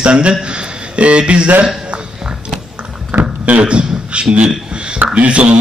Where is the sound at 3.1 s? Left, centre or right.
Right.